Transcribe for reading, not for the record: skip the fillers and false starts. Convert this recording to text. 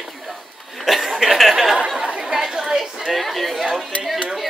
Thank you, Don. Congratulations. Thank you. Oh, thank you.